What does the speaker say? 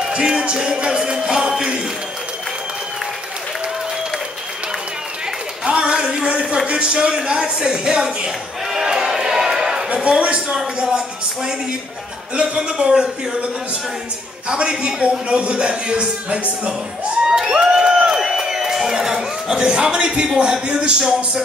Tina Jacobs and Coffee. All right, are you ready for a good show tonight? Say hell yeah. Before we start, we got to explain to you. Look on the board up here, look on the screens. How many people know who that is? Make some noise. Okay, how many people have been to the show on Sunday?